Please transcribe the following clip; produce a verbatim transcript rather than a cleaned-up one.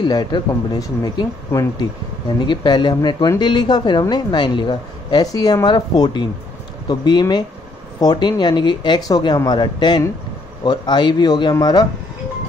Letter combination making twenty, यानी कि पहले हमने ट्वेंटी लिखा, फिर हमने नाइन लिखा। ऐसे ही है हमारा फोर्टीन, तो बी में फोर्टीन यानी कि एक्स हो गया हमारा टेन और आई भी हो गया हमारा।